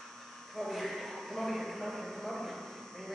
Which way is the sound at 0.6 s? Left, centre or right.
Centre.